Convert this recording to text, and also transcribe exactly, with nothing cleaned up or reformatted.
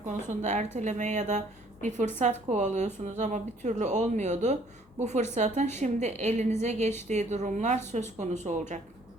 Konusunda erteleme ya da bir fırsat kovalıyorsunuz ama bir türlü olmuyordu. Bu fırsatın şimdi elinize geçtiği durumlar söz konusu olacak.